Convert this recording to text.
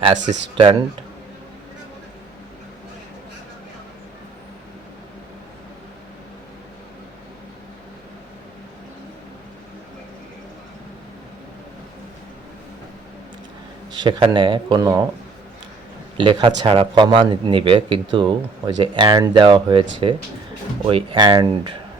Assistant সেখানে কোনো লেখা ছাড়া কমা নিবে, কিন্তু ওই যে অ্যান্ড দেওয়া হয়েছে, ওই অ্যান্ড।